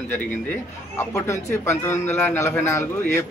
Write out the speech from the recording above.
జరిగింది. అప్పటి నుంచి 1944.